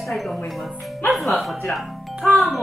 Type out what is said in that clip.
したいと思います。まずはこちら、サーモ